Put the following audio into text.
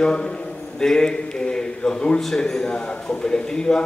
De los dulces de la cooperativa.